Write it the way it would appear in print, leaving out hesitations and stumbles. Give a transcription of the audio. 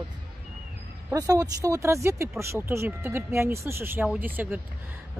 Просто вот что вот раздетый прошел, тоже не... Ты, говорит, меня не слышишь, я вот здесь, я, говорит,